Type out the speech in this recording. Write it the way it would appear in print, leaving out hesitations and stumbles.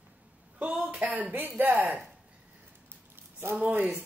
Who can beat that? Some more is